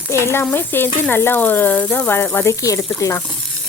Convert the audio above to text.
இப்போ எல்லாமே சேர்ந்து நல்லா ஒரு இதாக வதக்கி எடுத்துக்கலாம்.